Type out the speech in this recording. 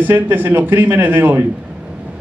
Presentes en los crímenes de hoy.